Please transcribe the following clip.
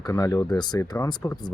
Каналі Одеса і Транспорт. З